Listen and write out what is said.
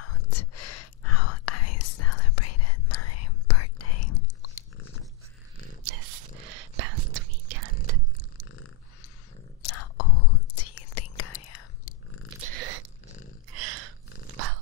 How I celebrated my birthday this past weekend. How old do you think I am? Well,